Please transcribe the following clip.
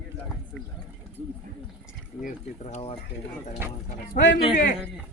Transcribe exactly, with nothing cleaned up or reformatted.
व्यवस्थित राहावं वाटतंय म्हाताऱ्या माणसाला. होय म्हणजे.